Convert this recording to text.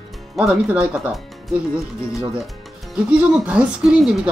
まだ見てない方、ぜひぜひ劇場で。劇場の大スクリーンで見た。